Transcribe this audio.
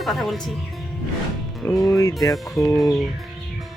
কথা বলছি। ওই দেখো।